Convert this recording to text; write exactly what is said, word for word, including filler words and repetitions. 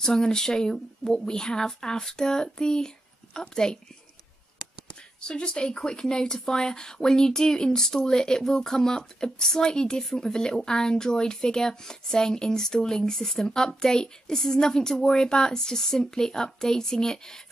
So I'm gonna show you what we have after the update. So just a quick notifier, when you do install it, it will come up slightly different with a little Android figure saying installing system update. This is nothing to worry about, it's just simply updating it.